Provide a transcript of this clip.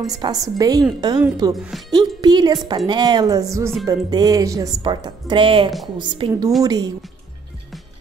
Um espaço bem amplo, empilhe as panelas, use bandejas, porta-trecos, pendure.